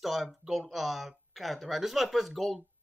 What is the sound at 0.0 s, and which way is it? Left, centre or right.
Speech, centre.